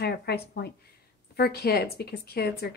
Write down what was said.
Higher price point for kids, because kids are